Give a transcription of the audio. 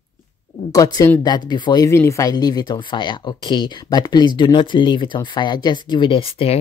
gotten that before, even if I leave it on fire, okay? But please do not leave it on fire. Just give it a stir.